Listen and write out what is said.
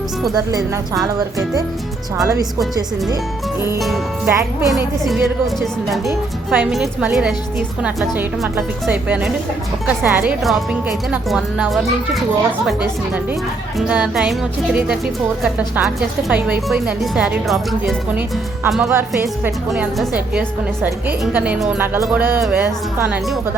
కుదరలేదు నాకు. చాలా వరకు అయితే చాలా విసుగు వచ్చేసింది. ఈ బ్యాక్ పెయిన్ అయితే సివియర్గా వచ్చేసిందండి. 5 మినిట్స్ మళ్ళీ రెస్ట్ తీసుకుని అట్లా చేయటం అట్లా ఫిక్స్ అయిపోయానండి. ఒక్క శారీ డ్రాపింగ్కి అయితే నాకు 1 అవర్ నుంచి 2 అవర్స్ పట్టేసిందండి. ఇంకా టైం వచ్చి 3:30 4కి అట్లా స్టార్ట్ చేస్తే 5 అయిపోయిందండి. శారీ డ్రాపింగ్ చేసుకుని అమ్మవారి ఫేస్ పెట్టుకుని అంతా సెట్ చేసుకునేసరికి ఇంకా నేను నగలు కూడా వేస్తానండి. ఒక.